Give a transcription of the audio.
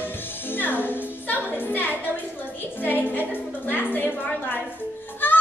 You know, someone has said that we should live each day as if it were the last day of our life.